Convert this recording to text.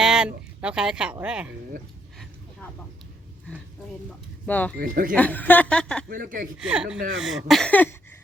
น เราขายข้าวได้ เออ ข่าวบอก เราเห็นบอก บ่ เว้ยเราแก่ เว้ยเราแก่ขี้เกียจลงหน้าบ่